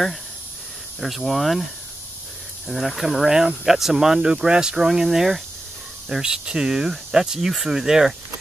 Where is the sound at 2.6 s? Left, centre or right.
Centre.